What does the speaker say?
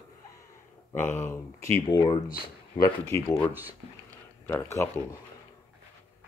Keyboards, electric keyboards. Got a couple.